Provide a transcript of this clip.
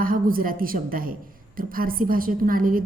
हा गुजराती शब्द आहे. तर फारसी भाषेतून आलेले.